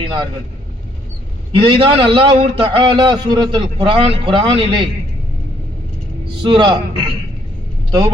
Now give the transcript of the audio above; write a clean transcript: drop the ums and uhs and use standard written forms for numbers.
கூறினார்கள். இதைதான் அல்லாஹ் தஆலா சூரத்துல் குர்ஆனிலே சூரா.